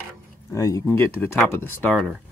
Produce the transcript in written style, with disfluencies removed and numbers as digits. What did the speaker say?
You can get to the top of the starter.